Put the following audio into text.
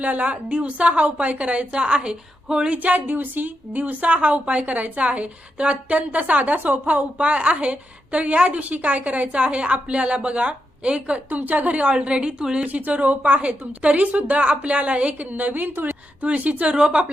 आपल्याला दिवसा हा उपाय करायचा आहे. होळीच्या दिवशी दिवसा हा उपाय करायचा आहे. तर अत्यंत साधा सोपा उपाय आहे. तर या दिवशी काय करायचं आहे आपल्याला बघा, एक तुमच्या घरी ऑलरेडी तुळशीचं रोप आहे तरी सुद्धा आपल्याला एक नवीन तुळशीचं रोप.